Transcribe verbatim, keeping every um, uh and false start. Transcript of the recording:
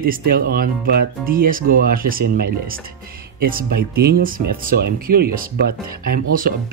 Is still on, but D S Gouache is in my list. It's by Daniel Smith, so I'm curious, but I'm also a